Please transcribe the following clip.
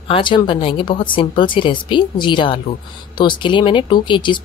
आज हम बनाएंगे बहुत सिंपल सी रेसिपी जीरा आलू। तो उसके लिए मैंने 2 kg।